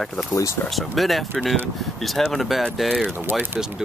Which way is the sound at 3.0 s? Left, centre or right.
Right.